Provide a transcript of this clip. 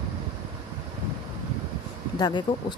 धागे को उस